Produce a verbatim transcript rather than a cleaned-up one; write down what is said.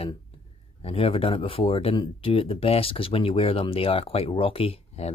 And whoever done it before didn't do it the best, because when you wear them they are quite rocky. Uh,